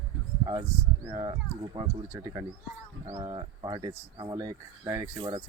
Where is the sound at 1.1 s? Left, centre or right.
Centre.